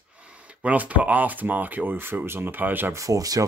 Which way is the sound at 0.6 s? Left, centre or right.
Right.